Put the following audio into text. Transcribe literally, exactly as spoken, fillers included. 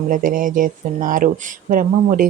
తెలియజేస్తున్నారు. బ్రహ్మముడి.